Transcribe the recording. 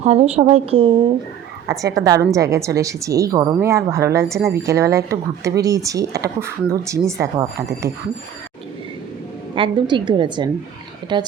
Hello সবাইকে, আজকে একটা দারুণ জায়গায় চলে এসেছি। এই গরমে আর ভালো লাগছে না, বিকেলবেলা একটু ঘুরতে বেরিয়েছি। একটা খুব সুন্দর জিনিস দেখাবো আপনাদের, দেখুন। একদম ঠিক ধরেছেন, এটা।